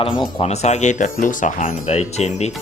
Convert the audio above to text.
కొనసాగేటట్లు సహాయం దయచేయండి.